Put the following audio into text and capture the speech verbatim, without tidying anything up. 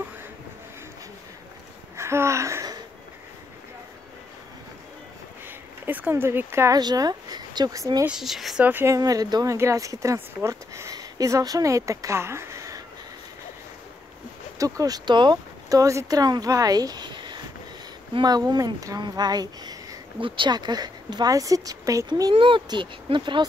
А, искам да ви кажа, че ако си мислите, че в София има редовен градски транспорт, изобщо не е така. Току-що този трамвай, малумен трамвай, го чаках двайсет и пет минути. Направо.